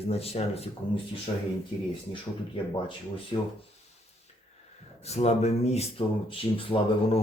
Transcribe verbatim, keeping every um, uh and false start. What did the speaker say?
Изначально, якщо комусь ті шаги інтересні, що тут я бачу? Ось о, слабе місто, чим слабе воно.